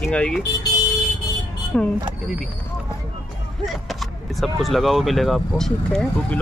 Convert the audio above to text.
आएगी। ठीक है दीदी, ये सब कुछ लगा हुआ मिलेगा आपको। ठीक है। 2 किलो।